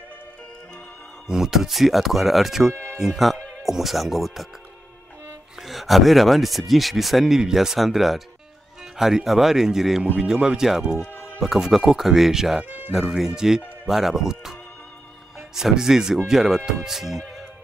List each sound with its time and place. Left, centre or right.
1.2 s speech: centre
5.6 s speech: centre
12.6 s music: right
13.1 s speech: centre